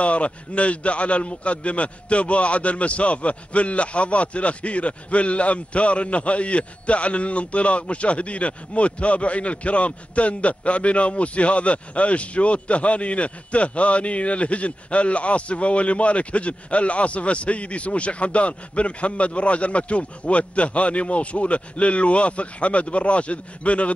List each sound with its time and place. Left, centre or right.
0.0 s a man's voice: left